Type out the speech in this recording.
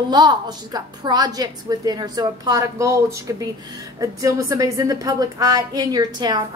Law. She's got projects within her. So a pot of gold. She could be dealing with somebody who's in the public eye in your town.